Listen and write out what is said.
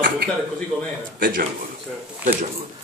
Buttare così com'era. Peggio ancora, peggio ancora.